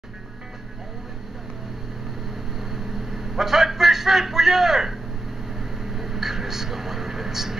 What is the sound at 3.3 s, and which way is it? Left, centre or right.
A man's voice, centre.